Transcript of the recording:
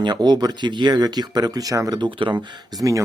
Обертів, є, в яких переключаємо редуктором, змінюємо.